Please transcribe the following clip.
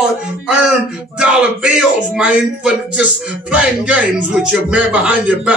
Hard-earned dollar bills, man, for just playing games with you, man, behind your back.